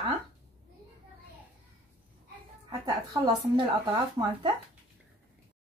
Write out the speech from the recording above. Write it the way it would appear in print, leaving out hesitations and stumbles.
حتى اتخلص من الأطراف مالته.